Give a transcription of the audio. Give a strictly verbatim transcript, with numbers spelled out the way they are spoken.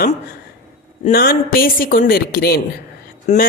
நான் பேசிக்கொண்டிருக்கிறேன்.